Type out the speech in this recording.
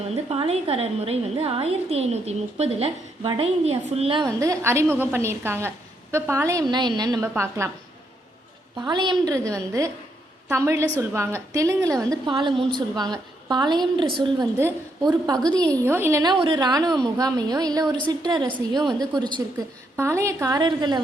வந்து பாளையக்காரர் முறை வந்து 1530 வட இந்தியா ஃபுல்லாக வந்து அறிமுகம் பண்ணியிருக்காங்க. இப்போ பாளையம்னா என்னன்னு நம்ம பார்க்கலாம். பாளையம்ன்றது வந்து தமிழில் சொல்லுவாங்க, தெலுங்கில் வந்து பாலமுன்னு சொல்லுவாங்க. பாளையம்ன்ற சொல் வந்து ஒரு பகுதியையோ இல்லைன்னா ஒரு இராணுவ முகாமையோ இல்லை ஒரு சிற்றரசையோ வந்து குறிச்சிருக்கு. பாளையக்காரர்களை.